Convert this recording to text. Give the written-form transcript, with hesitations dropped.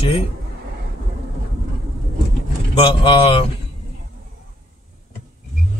Shit. But.